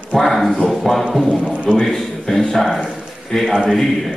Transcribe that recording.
Quando qualcuno dovesse pensare che aderire